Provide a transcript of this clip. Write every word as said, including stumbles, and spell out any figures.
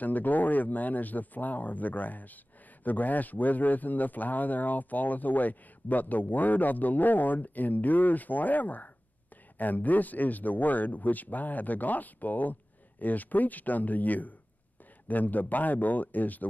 And the glory of man is the flower of the grass. The grass withereth, and the flower thereof falleth away. But the word of the Lord endures forever. And this is the word which by the gospel is preached unto you. Then the Bible is the